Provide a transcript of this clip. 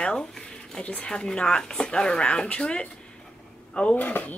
I just have not got around to it. Oh.